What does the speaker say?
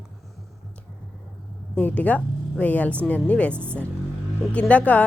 నీట్గా వేయాల్సినవన్నీ వేసేసారు. ఇంక ఇందాక